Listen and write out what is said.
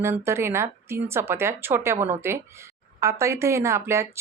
नंतर आहे ना 3 चपात्या छोट्या बनवते. आता इथे आहे ना आपल्या.